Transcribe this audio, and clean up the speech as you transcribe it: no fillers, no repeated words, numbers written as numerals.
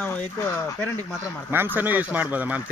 ನಾವು ಎಗ್ ಪೇರೆಂಟಿಗೆ ಮಾತ್ರ ಮಾಡ್ತೀವಿ. ಮಾಂಸನೂ ಯೂಸ್ ಮಾಡ್ಬೋದಾ? ಮಾಂಸ?